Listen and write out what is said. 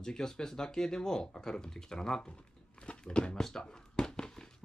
実況スペースだけでも明るくできたらなと思って、これ買いました。